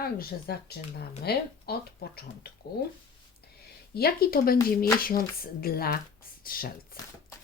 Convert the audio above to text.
Także zaczynamy od początku. Jaki to będzie miesiąc dla Strzelca?